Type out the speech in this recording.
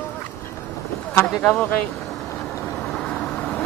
Hindi kamo kay.